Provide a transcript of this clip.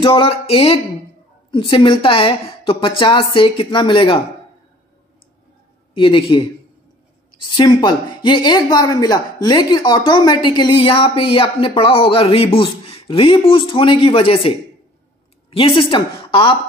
Dollar एक से मिलता है तो 50 से कितना मिलेगा, ये देखिए सिंपल, ये एक बार में मिला। लेकिन ऑटोमेटिकली यहां पे ये आपने पढ़ा होगा रीबूस्ट, रीबूस्ट होने की वजह से ये सिस्टम आप।